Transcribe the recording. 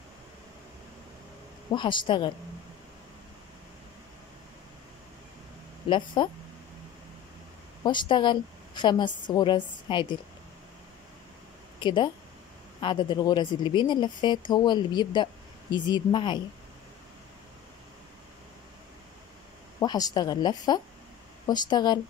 وهشتغل لفة واشتغل 5 غرز عدل. كده عدد الغرز اللي بين اللفات هو اللي بيبدأ يزيد معايا. وهشتغل لفة واشتغل.